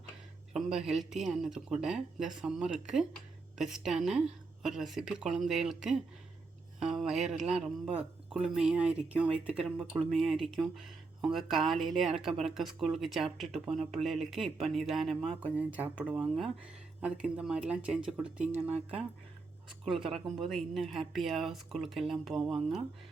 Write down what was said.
ரொம்ப ஹெல்த்தியானது கூட. இந்த சம்மருக்கு பெஸ்ட்டான ஒரு ரெசிபி. குழந்தைகளுக்கு வயிறெல்லாம் ரொம்ப குளுமையாக இருக்கும், வயிற்றுக்கு ரொம்ப குளுமையாக இருக்கும். அவங்க காலையிலே அறக்க பறக்க ஸ்கூலுக்கு சாப்பிட்டுட்டு போன பிள்ளைகளுக்கு இப்போ நிதானமாக கொஞ்சம் சாப்பிடுவாங்க. அதுக்கு இந்த மாதிரிலாம் செஞ்சு கொடுத்தீங்கனாக்கா ஸ்கூல் திறக்கும்போது இன்னும் ஹாப்பியாக ஸ்கூலுக்கெல்லாம் போவாங்க.